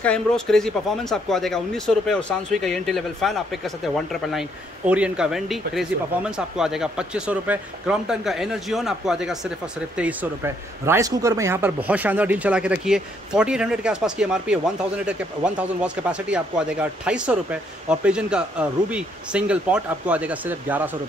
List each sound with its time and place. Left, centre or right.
0.0 s speech: centre